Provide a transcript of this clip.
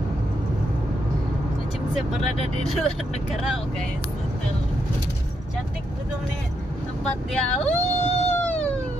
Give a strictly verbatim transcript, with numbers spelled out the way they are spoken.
Macam saya berada di luar negara, oh guys. Betul. Cantik betul nih tempat dia. Uh.